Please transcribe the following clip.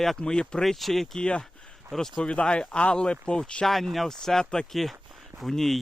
Як мої притчі, які я розповідаю, але повчання все-таки в ній.